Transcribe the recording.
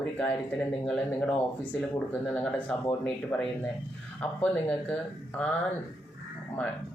ഒരു കാര്യത്തിന് നിങ്ങൾ നിങ്ങളുടെ ഓഫീസിൽ കൊടുക്കുന്ന, നിങ്ങളുടെ സബോർഡിനേറ്റ് പറയുന്നത്, അപ്പോൾ നിങ്ങൾക്ക് ആ.